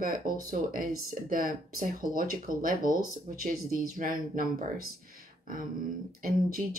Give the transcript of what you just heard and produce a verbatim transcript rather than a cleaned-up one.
But also is the psychological levels, which is these round numbers. Um, in G.